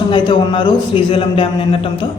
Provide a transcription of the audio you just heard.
అయితే ఉన్నారు శ్రీశైలం డ్యామ్ నిండటంతో.